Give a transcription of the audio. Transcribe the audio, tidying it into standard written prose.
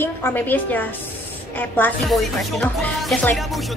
Or maybe it's just a placebo effect, you know, just like.